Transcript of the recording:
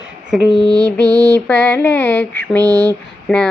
శ్రీదీపలక్ష్మి.